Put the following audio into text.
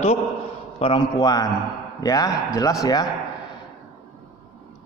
Untuk perempuan, ya, jelas ya.